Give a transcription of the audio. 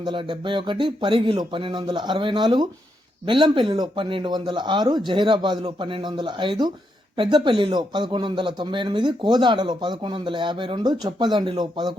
1271, పరిగిలో 1264, బెల్లంపల్లిలో 1206, జహీరాబాద్లో 1205, పెద్దపల్లిలో 1198, కోదాడలో 1152, చొప్పదండిలో